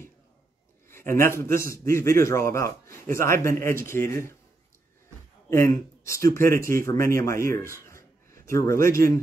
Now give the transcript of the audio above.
And that's what these videos are all about, is I've been educated in stupidity for many of my years through religion.